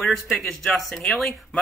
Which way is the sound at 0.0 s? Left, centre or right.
Centre.